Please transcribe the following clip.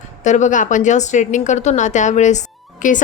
तर बघा, आपण जेव्हा स्ट्रेटनिंग करतो ना त्यावेळेस केस.